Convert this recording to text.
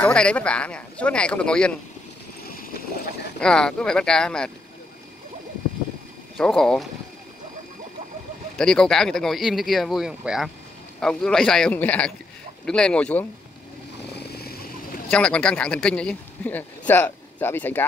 Số tay đấy vất vả mẹ, suốt ngày không được ngồi yên. À, cứ phải bắt cá mà số khổ. Ta đi câu cá người ta ngồi im thế kia vui không? Khỏe không? Ông cứ loay xoay ông mẹ, đứng lên ngồi xuống. Xong lại còn căng thẳng thần kinh nữa chứ. Sợ bị sảnh cá.